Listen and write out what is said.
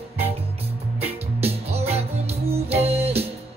All right, we're moving.